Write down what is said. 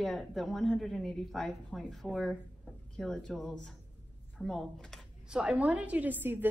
Get the 185.4 kilojoules per mole. So I wanted you to see this.